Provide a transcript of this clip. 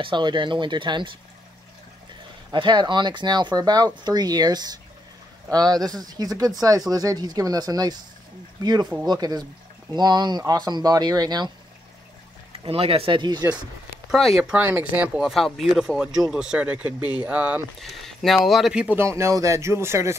Cellar during the winter times. I've had Onyx now for about 3 years. He's a good sized lizard. He's given us a nice, beautiful look at his long, awesome body right now. And like I said, he's just probably a prime example of how beautiful a jeweled lacerta could be. Now, a lot of people don't know that jeweled lacertas